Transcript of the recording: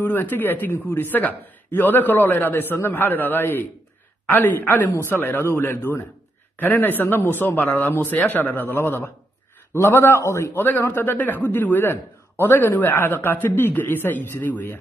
Waan tegayaa tegin ku yidhi isaga iyo oday kaloo la yidhahda isadna maxaa la yidhahdaaye Cali Muuse la yidhahdo walaaldoona kanina isadna Muuse un baa la yidhahdaa, Muuseyaashaa la yidhahda labadaba. Labadaa oday, odaygan horta haddaad dhagax ku dili weydaan, odaygani waa caada qaato dhiigga Ciisaa iibsaday weeyaan.